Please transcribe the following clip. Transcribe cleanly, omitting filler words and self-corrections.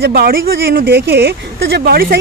जब बॉडी को जो देखे तो जब बॉडी सही।